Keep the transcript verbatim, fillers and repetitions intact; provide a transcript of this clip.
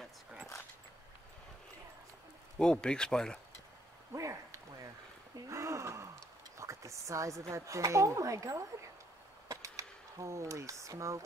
Got scratched. Oh, big spider. Where? Where? Look at the size of that thing. Oh my God. Holy smoke.